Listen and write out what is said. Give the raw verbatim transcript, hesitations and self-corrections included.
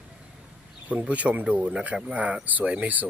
คุณผู้ชมดูนะครับว่าสวยไม่สวย